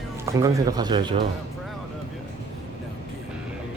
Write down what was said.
건강 생각하셔야죠.